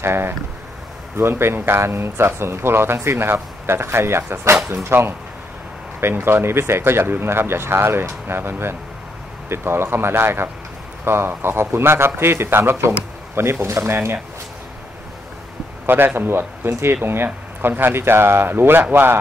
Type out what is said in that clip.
แชร์ ล้วนเป็นการสนับสนุนพวกเราทั้งสิ้นนะครับ แต่ถ้าใครอยากจะสนับสนุนช่อง เป็นกรณีพิเศษก็อย่าลืมนะครับ อย่าช้าเลยนะเพื่อนๆ ติดต่อเราเข้ามาได้ครับ ก็ขอขอบคุณมากครับที่ติดตามรับชม วันนี้ผมกับแนนเนี่ย ก็ได้สำรวจพื้นที่ตรงนี้ค่อนข้างที่จะรู้แล้วว่า